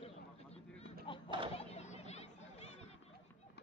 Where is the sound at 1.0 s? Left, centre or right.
Centre.